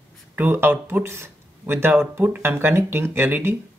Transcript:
Two outputs. With the output I'm connecting LED.